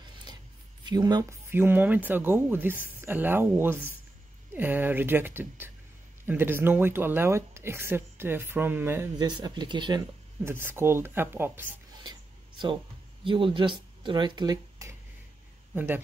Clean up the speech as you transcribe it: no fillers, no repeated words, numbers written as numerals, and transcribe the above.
Few moments ago, this allow was rejected, and there is no way to allow it except from this application that's called AppOps. So you will just right click on the